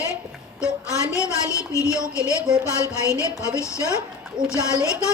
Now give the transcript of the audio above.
तो आने वाली पीढ़ियों के लिए गोपाल भाई ने भविष्य उजाले का।